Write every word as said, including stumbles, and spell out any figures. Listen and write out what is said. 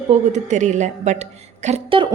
போகுது தெரியல. பட் கர்த்தர்.